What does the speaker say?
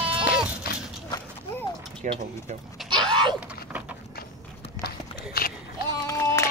Be careful, be careful.